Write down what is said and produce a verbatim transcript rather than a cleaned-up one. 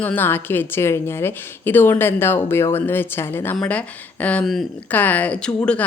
ഒന്ന് ആക്കി വെച്ച് കഴിഞ്ഞാൽ ഇതുകൊണ്ട് എന്താ ഉപയോഗം എന്ന് വെച്ചാൽ നമ്മുടെ ചൂട്.